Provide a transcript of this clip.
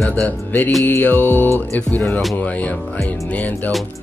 Another video. If you don't know who I am, I am Nando.